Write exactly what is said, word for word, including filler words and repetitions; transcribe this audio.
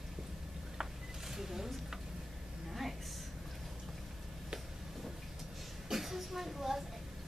See those? Nice. This is my glove.